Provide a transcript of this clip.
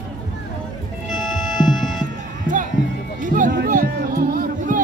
자, 2번, 2번.